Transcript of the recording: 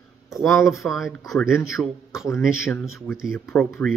Qualified, credentialed clinicians with the appropriate